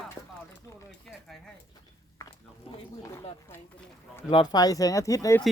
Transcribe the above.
หลอดไฟแสงอาทิตย์นะ FC